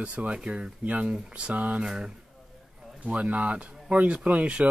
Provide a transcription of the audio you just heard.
This to like your young son or whatnot, or you just put on your shelf.